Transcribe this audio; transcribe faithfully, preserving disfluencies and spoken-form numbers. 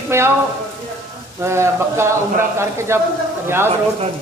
में आओ, मक्का उमरा करके जब रियाज रोड।